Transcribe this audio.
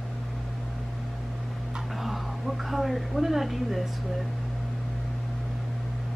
Oh, what color, what did I do this with?